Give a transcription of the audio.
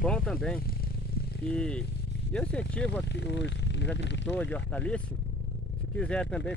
Bom também. E eu incentivo aqui os agricultores de hortaliça, se quiser também.